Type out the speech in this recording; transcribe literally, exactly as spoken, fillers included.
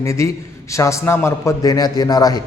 निधी शासनामार्फत देण्यात येणार आहे.